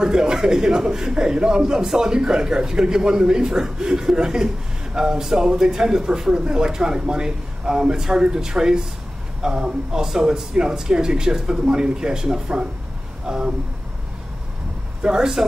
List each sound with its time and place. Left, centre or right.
0.0 s a man's voice: centre
15.0 s speech: centre